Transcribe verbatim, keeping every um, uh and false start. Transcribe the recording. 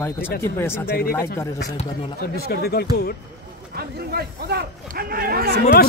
भएको छ। कृपया साथीहरू लाइक गरेर सहयोग गर्नुहोला। सर्भिस गर्दै गलकोट। सुमन।